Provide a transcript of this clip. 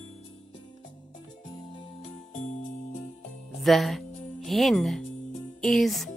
The hen is